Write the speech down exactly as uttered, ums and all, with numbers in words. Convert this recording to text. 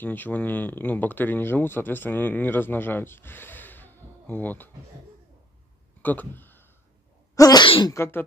Ничего не, ну, бактерии не живут, соответственно, не, не размножаются. Вот. Как как-то.